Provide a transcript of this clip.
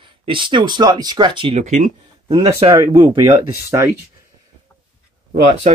It's still slightly scratchy looking, and that's how it will be at this stage. Right, so